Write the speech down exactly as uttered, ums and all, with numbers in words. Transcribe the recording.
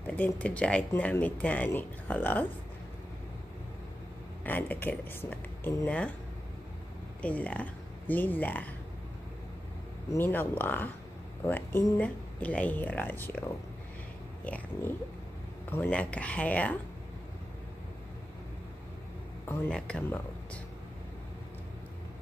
بعدين ترجعي تنامي تاني. خلاص، هذا كده اسمه إنا لله، لله من الله وإنا إليه راجعون. يعني هناك حياة، هناك موت.